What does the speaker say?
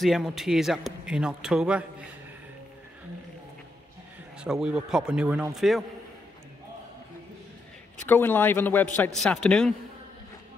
The MOT is up in October, so we will pop a new one on for you. It's going live on the website this afternoon.